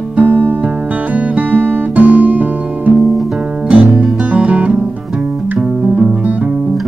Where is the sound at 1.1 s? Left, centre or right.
Right.